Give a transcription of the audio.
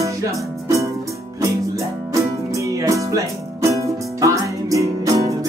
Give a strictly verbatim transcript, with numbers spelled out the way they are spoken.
Please let me explain. Time is.